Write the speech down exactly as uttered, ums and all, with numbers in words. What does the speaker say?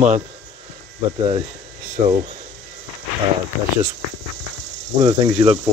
Month. But uh, so uh, that's just one of the things you look for.